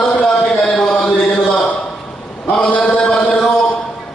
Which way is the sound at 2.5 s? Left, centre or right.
Left.